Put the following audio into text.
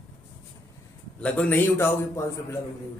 लगभग नहीं उठाओगे 500, फिलहाल नहीं।